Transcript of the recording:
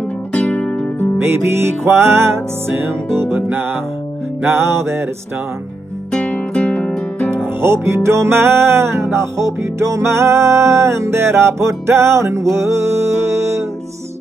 It may be quite simple, but now that it's done, I hope you don't mind, I hope you don't mind that I put down in words.